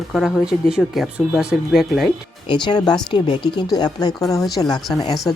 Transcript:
করা হয়েছে দেশীয় ক্যাপসুল বাসের ব্যাকলাইট। এছাড়া বাসটির ব্যাকে কিন্তু অ্যাপ্লাই করা হয়েছে লাক্সানা এসআর।